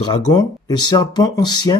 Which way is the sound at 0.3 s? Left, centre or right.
Centre.